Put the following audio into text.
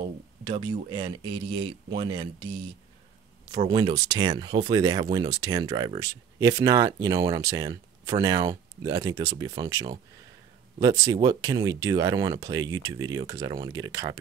WN881ND for Windows 10. Hopefully they have Windows 10 drivers. If not, you know what I'm saying. For now, I think this will be functional. Let's see, what can we do? I don't want to play a YouTube video because I don't want to get a copyright.